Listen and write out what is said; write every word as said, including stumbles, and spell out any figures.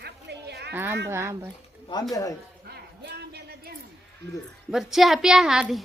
आंब आंब. आंबे आहे. बरं, चहा प्या आधी.